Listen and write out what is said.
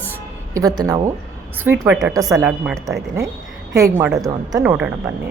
ಇವತ್ತು ನಾವು sweet potato salad ಮಾಡ್ತಾಯಿದ್ದೀನಿ. ಹೇಗೆ ಮಾಡೋದು ಅಂತ ನೋಡೋಣ ಬನ್ನಿ.